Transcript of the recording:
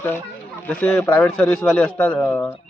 जसे प्रायव्हेट सर्व्हिसवाले असतात.